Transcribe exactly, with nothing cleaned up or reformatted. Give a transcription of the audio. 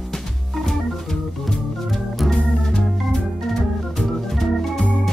(no speech)